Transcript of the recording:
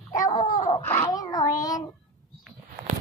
Kamu mau main.